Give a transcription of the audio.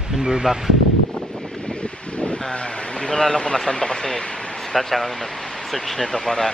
And we're back. Hindi ko na alam kung nasan to kasi si Kacha ang nag-search nito para.